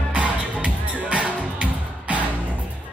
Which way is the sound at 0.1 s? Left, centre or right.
Right.